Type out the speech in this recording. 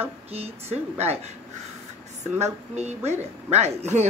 You too, right? Smoke me with him, right?